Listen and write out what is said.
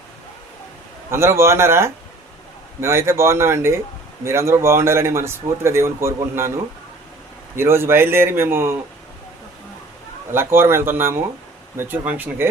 అందరూ బాగున్నారా? మేమైతే బాగున్నామండి. మీరందరూ బాగుండాలని మనస్ఫూర్తిగా దేవుని కోరుకుంటున్నాను. ఈరోజు బయలుదేరి మేము లక్కవరం వెళ్తున్నాము మెచ్యూర్ ఫంక్షన్కి.